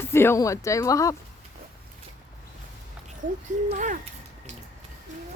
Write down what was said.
เสียวหัวใจวาบ ของจริงมาก